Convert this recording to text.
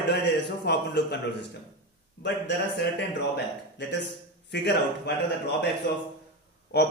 Advantages of open loop control system. But there are certain drawbacks. Let us figure out what are the drawbacks of open